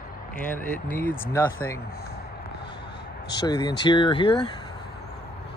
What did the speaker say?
And it needs nothing. I'll show you the interior here.